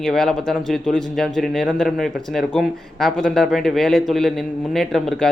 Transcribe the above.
நீங்கள் வேலை பார்த்தாலும் சரி, தொழில் செஞ்சாலும் சரி, நிரந்தரம் பிரச்சனை இருக்கும். 42வது பாயிண்ட், வேலை தொழிலில் முன்னேற்றம் இருக்காது.